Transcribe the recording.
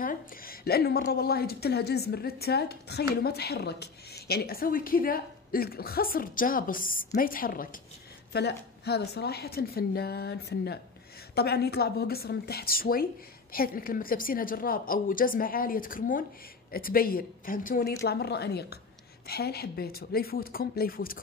لأنه مرة والله جبت لها جنز من ريد تاج، تخيلوا ما تحرك، يعني أسوي كذا الخصر جابص ما يتحرك. فلا هذا صراحة فنان فنان. طبعا يطلع به قصر من تحت شوي، بحيث انك لما تلبسينها جراب أو جزمه عالية تكرمون تبين، فهمتوني؟ يطلع مرة أنيق. فحيل حبيته، لا يفوتكم لا يفوتكم.